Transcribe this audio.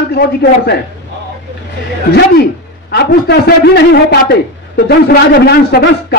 किशोर जी की ओर से। यदि आप उस तरह से भी नहीं हो पाते तो जन स्वराज अभियान सदस्य का।